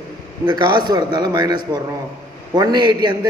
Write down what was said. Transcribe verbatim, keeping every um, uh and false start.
இங்கே காசு வரதுனால மைனஸ் போடுறோம். ஒன் எயிட்டி அந்த.